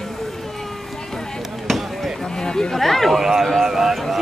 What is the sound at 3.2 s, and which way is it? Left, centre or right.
Speech, centre.